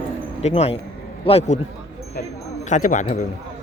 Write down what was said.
เด็กหน่อยร้อยขุน ค่าจักบาทครับผม?